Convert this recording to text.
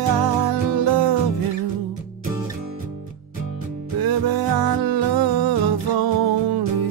I love you. Baby, I love only.